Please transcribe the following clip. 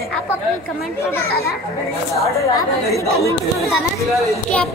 आप अपने कमेंट में बताना, आप अपने कमेंट में बताना कि आप।